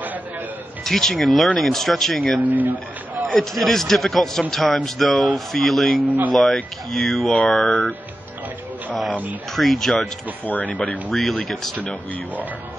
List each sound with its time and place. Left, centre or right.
0.8 s a man's voice: centre
2.4 s speech: right
3.3 s a man's voice: centre
6.0 s speech: right
6.3 s a man's voice: centre
9.5 s a man's voice: centre
10.4 s speech: left